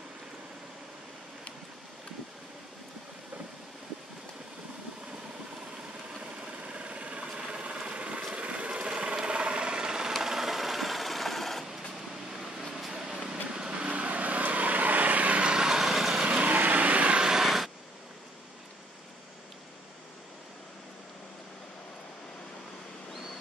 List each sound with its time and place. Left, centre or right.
6.4 s engine: right
7.2 s a sound: right
7.7 s ratchet: right
8.3 s a sound: right
10.2 s sewing machine: centre
12.4 s vehicle: centre
12.7 s a sound: centre
13.8 s vehicle: right
15.5 s vehicle: right
15.8 s vehicle: centre
16.3 s vehicle: right
16.5 s vehicle: right
17.4 s vehicle: centre